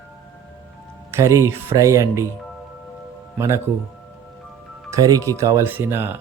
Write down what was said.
Curry fry అండి. మనకు కర్రీకి కావలసిన.